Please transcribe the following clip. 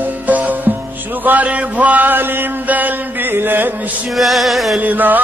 Şu garip halimden bilen şivelin.